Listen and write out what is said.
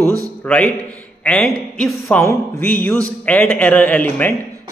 Use, right? And if found, we use add error element.